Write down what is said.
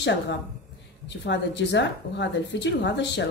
الشلغم. شوف هذا الجزر وهذا الفجل وهذا الشلغم.